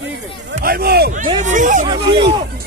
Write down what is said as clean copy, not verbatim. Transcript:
Ajmo! Nemoj se.